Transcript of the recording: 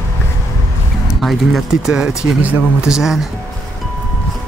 Maar ik denk dat dit hetgeen is dat we moeten zijn.